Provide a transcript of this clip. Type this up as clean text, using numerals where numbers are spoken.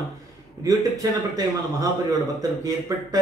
YouTube channel பிரத்யேகமான மகாபெரியவாளோட பக்தருக்கு ஏற்பட்ட.